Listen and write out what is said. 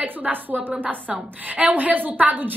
Da sua plantação. É um resultado de